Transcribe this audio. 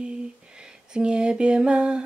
W niebie ma.